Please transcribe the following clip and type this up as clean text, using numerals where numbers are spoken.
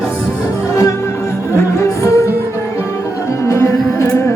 Dökülsün.